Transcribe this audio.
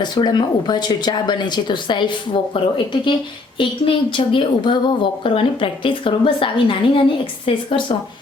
રસોડામાં ઊભા છો, ચા બને છે તો સેલ્ફ વોક કરો, એટલે કે એકને એક જગ્યાએ ઊભા ઊભા વોક કરવાની પ્રેક્ટિસ કરો. બસ આવી નાની નાની એક્સરસાઇઝ કરશો.